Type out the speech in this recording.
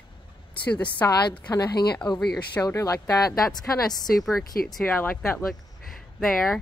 to the side, kind of hang it over your shoulder like that. That's kind of super cute too. I like that look there.